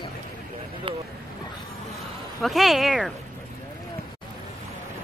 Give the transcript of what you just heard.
Okay.